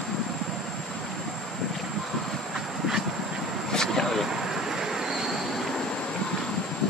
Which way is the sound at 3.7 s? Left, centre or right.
Centre.